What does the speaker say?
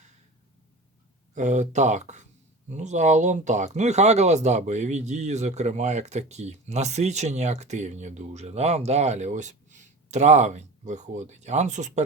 Так. Ну, загалом так. Ну і Хагалас, да, бойові дії, зокрема, як такі. Насичені, активні дуже. Да? Далі, ось травень виходить. Ансус.